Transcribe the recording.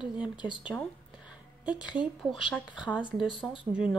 Deuxième question. Écris pour chaque phrase le sens du nom.